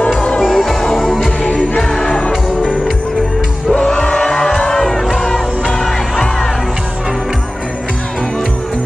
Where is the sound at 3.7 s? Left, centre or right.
Left; by 6.5 s centre.